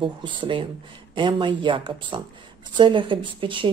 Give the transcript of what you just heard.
Бохуслен, Эмма Якобсон. В целях обеспечения.